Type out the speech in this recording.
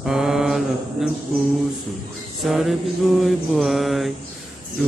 Alab ng puso, sa buhay buhay.